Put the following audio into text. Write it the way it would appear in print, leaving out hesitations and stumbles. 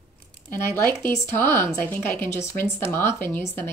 And I like these tongs. I think I can just rinse them off and use them